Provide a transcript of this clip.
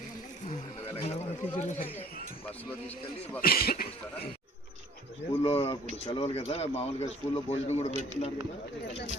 2500. బస్సులో తీసుకెళ్ళి బస్సులో తీసుకొస్తారా? స్కూల్లో ఇప్పుడు సెలవులు కదా, మామూలుగా స్కూల్లో భోజనం కూడా పెడుతున్నారు కదా.